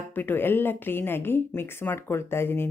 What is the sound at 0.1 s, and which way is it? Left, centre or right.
A woman's voice, left.